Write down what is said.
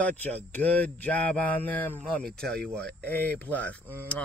Such a good job on them. Let me tell you what, A plus.